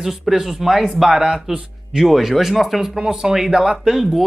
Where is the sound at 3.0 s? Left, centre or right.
Centre.